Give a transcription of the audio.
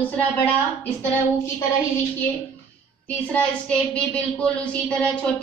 दूसरा बड़ा, इस तरह ऊ की तरह ही लिखिए। तीसरा स्टेप भी बिल्कुल उसी तरह छोटी।